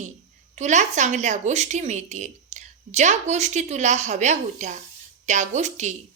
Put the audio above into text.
तुला चांगल्या गोष्टी मिळतील. ज्या गोष्टी तुला हव्या होत्या त्या गोष्टी.